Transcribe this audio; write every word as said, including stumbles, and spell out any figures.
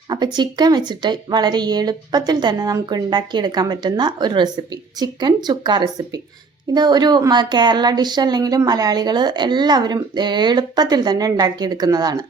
അപ്പോൾ ചിക്കൻ വെച്ചിട്ട് വളരെ എളുപ്പത്തിൽ തന്നെ നമുക്ക് ഉണ്ടാക്കിയെടുക്കാൻ പറ്റുന്ന ഒരു റെസിപ്പി, ചിക്കൻ ചുക്ക റെസിപ്പി. ഇത് ഒരു കേരള ഡിഷ് അല്ലെങ്കിലും മലയാളികൾ എല്ലാവരും എളുപ്പത്തിൽ തന്നെ ഉണ്ടാക്കിയെടുക്കുന്നതാണ്.